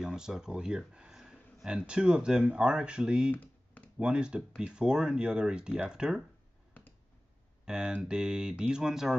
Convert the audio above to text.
On a circle here. And two of them are actually, one is the before and the other is the after. And these ones are